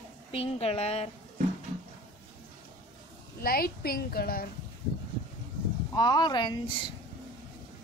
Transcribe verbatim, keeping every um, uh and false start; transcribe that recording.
Pink colour, light pink colour, orange.